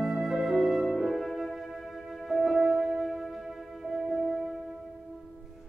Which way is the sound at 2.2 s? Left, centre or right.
Centre.